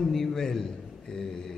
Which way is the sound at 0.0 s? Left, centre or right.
Centre.